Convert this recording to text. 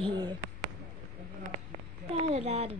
Here. Da da da.